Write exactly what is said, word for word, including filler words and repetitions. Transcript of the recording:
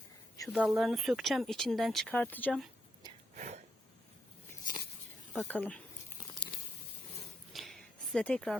Şu dallarını sökeceğim, içinden çıkartacağım. Bakalım. Size tekrar.